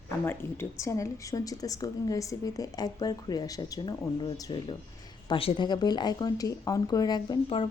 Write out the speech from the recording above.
আমার YouTube channel Sanchita's cooking রেসিপিতে একবার ঘুরে আসার জন্য অনুরোধ রইল। পাশে থাকা বেল আইকনটি অন করে রাখবেন।